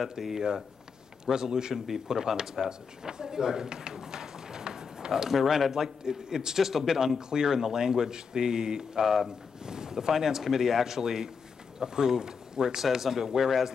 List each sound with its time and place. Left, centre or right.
0.3 s speech: right
3.9 s a sound: centre
5.3 s speech: centre
5.7 s a man's voice: centre
9.0 s a man's voice: centre
9.7 s a man's voice: right